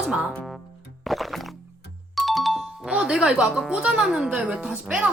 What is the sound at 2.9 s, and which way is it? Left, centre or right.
Speech, centre.